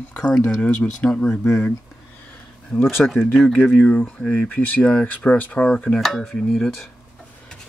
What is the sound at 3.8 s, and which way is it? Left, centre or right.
Speech, left.